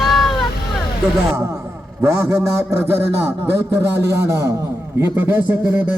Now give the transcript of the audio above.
വാഹന പ്രചരണ ബൈക്ക് റാലിയാണ് ഈ പ്രദേശത്തിലൂടെ.